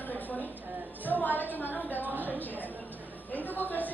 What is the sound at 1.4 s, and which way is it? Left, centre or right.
Speech, left.